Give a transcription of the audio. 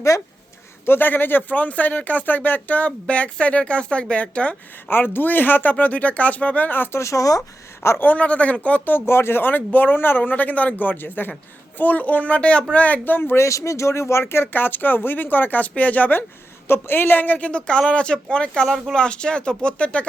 তো দেখেন, এই যে ফ্রন্ট সাইডের কাজ থাকবে একটা, ব্যাক সাইডের কাজ থাকবে একটা, আর দুই হাত আপনারা দুইটা কাজ পাবেন আস্তর সহ। আর ওড়নাটা দেখেন কত গর্জেস, অনেক বড় ওড়না, আর ওড়নাটা কিন্তু অনেক গর্জেস। দেখেন ফুল ওড়নাটাই আপনারা একদম রেশমি জরি ওয়ার্কের কাজ করা, উইভিং করা কাজ পেয়ে যাবেন। তো এই লেহেঙ্গার কিন্তু কালার আছে, অনেক কালারগুলো আসছে। তো প্রত্যেকটা।